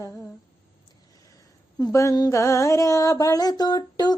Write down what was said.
ಬಂಗಾರ ಬಳೆತೊಟ್ಟು.